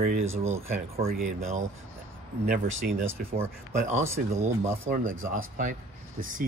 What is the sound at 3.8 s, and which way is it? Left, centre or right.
Speech, right.